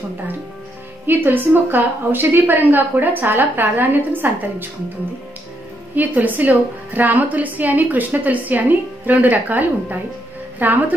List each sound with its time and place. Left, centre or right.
1.0 s a woman's voice: right
5.9 s a woman's voice: right